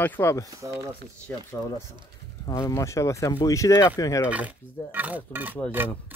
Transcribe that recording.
Akif abi. Sağ olasın Çiçeğim, sağ olasın. Abi maşallah sen bu işi de yapıyorsun herhalde. Bizde her türlü iş var canım.